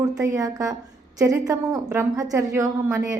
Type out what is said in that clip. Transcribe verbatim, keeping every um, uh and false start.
పూర్తయ్యాక చరితము బ్రహ్మచర్యోహం అనే.